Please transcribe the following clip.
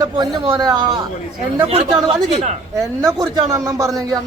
പൊന്നു മോനെ, എന്നെ കുറിച്ചാണ് അണ്ണൻ പറഞ്ഞെങ്കിൽ.